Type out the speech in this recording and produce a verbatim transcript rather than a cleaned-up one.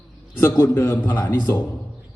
สกุลเดิมพลานิสงฆ์